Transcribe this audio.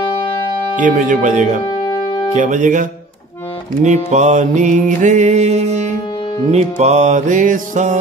ये म्यूजिक बजेगा। क्या बजेगा? नि पा नी रे नि पा रे सा।